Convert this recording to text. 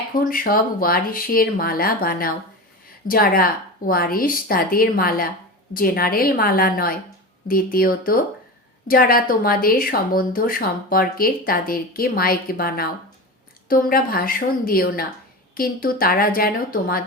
এখন সব ওয়ারিশের মালা বানাও। যারা ওয়ারিশ তাদের মালা, জেনারেল মালা নয়। দ্বিতীয়ত, যারা তোমাদের সম্বন্ধ সম্পর্কের তাদেরকে মাইক বানাও। তোমরা ভাষণ দিও না, কিন্তু তারা যেন তোমাদের।